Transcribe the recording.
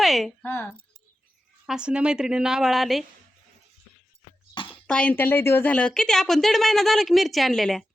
होय. हा. असू द्या मैत्रिणींना, आबाळ आले. ताईन त्या लय दिवस झालं, किती आपण 1.5 महिना झाला की मिरची आणलेल्या.